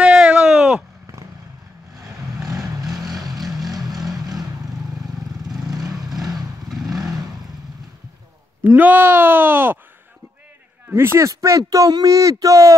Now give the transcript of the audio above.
Cielo! No! Mi si è spento un mito!